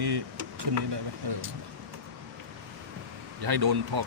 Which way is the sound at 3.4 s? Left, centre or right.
Right.